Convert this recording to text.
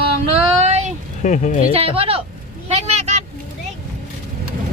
องเลย ดีใจบ่ลูกเพลงแม่กัน หมูเด้ง.